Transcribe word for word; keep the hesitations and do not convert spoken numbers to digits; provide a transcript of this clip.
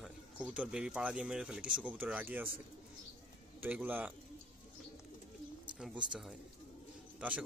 হয়। কবুতর বেবি পাড়া দিয়ে মেরে ফেলে, কিছু কবুতর রাগি আছে, তো এগুলা বুঝতে হয়। তো আশা।